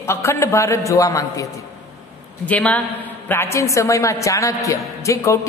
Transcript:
અખંડ ભારત જોવા માંગતી હતી, જેમાં પ્રાચીન સમયમાં ચાણક્ય જે કૌટિલ્ય.